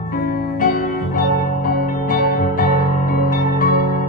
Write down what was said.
(no speech)